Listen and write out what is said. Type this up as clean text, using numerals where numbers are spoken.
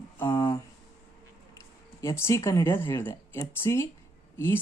FC ಕಂಡುಹಿಡಿಯೋದು ಹೇಳಿದೆ. FC E.